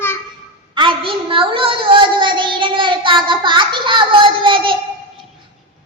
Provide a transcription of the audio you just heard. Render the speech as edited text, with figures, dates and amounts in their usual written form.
அதில் மௌலூது ஓதுவது, இறந்தவருக்காக ஃபாத்திஹா ஓதுவது.